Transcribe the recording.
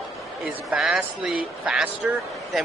Is vastly faster than